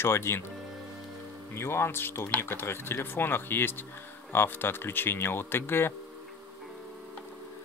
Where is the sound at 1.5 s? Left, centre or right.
Left.